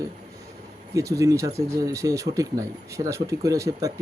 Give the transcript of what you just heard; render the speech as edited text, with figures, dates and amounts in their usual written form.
কিছু জিনিস আছে যে সে সঠিক নাই, সেটা সঠিক করে সে প্র্যাকটিস।